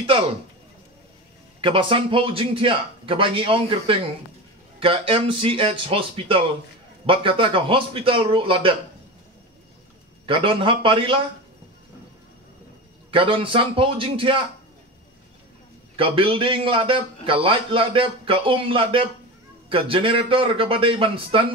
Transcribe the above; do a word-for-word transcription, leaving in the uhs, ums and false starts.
Hospital ke basan pau jingtia ke bangi ong kerteng ke M C H Hospital bat kata ke hospital ru ladep kadon ha parila kadon san pau jingtia ke building ladep ke light ladep ke um ladep ke generator ke badai ban stand.